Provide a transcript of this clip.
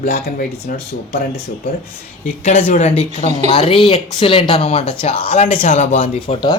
Black and white ఇచ్చినాడు. Super అంటే super. ఇక్కడ చూడండి, ఇక్కడ మరీ ఎక్సలెంట్ అనమాట. చాలా అంటే చాలా బాగుంది ఫోటో.